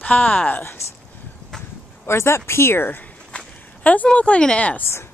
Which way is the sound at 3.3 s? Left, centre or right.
Left.